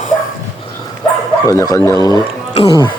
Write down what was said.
Kanya-kanyang.